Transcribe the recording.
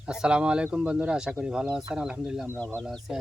আসসালামু আলাইকুম বন্ধুরা, আশা করি ভালো আছেন। আলহামদুলিল্লাহ আমরা ভালো আছি।